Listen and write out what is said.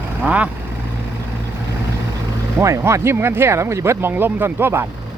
อ๋อ ห้วย ฮอดฮิมกันแท้แล้วมันก็สิเบิดหม่องลมท่อนตัวบาด